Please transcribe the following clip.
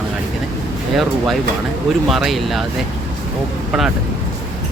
കാണിക്കുന്നത്. വേറൊരു വൈബാണ്, ഒരു മറയില്ലാതെ ഓപ്പണായിട്ട്.